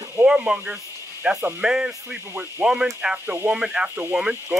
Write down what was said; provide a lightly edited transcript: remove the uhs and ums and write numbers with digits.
Whoremongers, that's a man sleeping with woman after woman after woman. Go